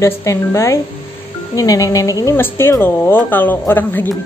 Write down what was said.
Udah standby. Ini nenek-nenek ini mesti loh kalau orang lagi.